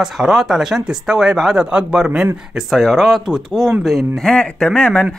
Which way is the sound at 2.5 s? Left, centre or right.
Centre.